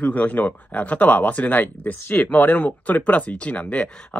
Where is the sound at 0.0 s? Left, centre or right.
Left.